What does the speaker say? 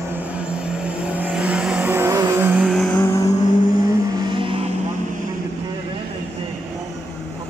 One between the pair of them as they